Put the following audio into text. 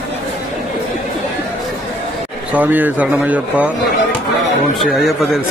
சுவாமியை சரணமையப்பா. ஓம் ஸ்ரீ ஐயப்ப.